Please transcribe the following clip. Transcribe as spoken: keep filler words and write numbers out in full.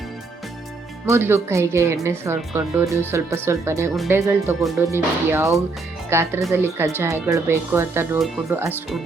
ಮೊದಲು ಕೈಗೆ ಎಣ್ಣೆ ಸವರ್ಕೊಂಡು ನೀವು ಸ್ವಲ್ಪ ಸ್ವಲ್ಪನೇ ಉಂಡೆಗಳು ತೊಗೊಂಡು ನಿಮ್ಗೆ ಯಾವ ಗಾತ್ರದಲ್ಲಿ ಕಜ್ಜಾಯಗಳು ಬೇಕು ಅಂತ ನೋಡಿಕೊಂಡು ಅಷ್ಟು.